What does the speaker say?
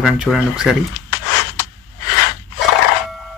Friends, చూడండి ఒకసారి.